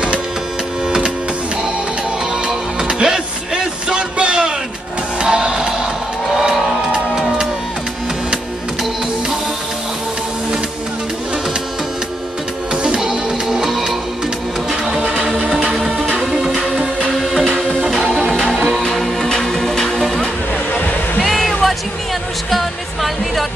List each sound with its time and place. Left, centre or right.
0.8 s music: right
2.4 s music: right
13.0 s music: centre
16.2 s music: centre
17.2 s music: centre
18.3 s music: centre
20.7 s music: left
21.2 s music: centre